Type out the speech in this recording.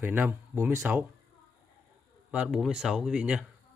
5 46. Bát 46 quý vị nhé.